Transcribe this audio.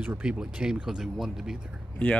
These were people that came because they wanted to be there. Yeah.